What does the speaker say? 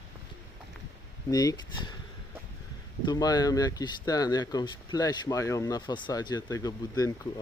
Nikt. Tu mają jakiś ten, jakąś pleś mają na fasadzie tego budynku.